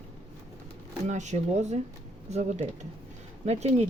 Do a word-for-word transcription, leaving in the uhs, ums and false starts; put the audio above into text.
Наші лози заводити. Натягніть.